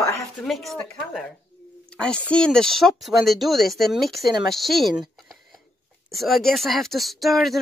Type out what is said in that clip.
I have to mix the color. I see in the shops when they do this, they mix in a machine. So I guess I have to stir it.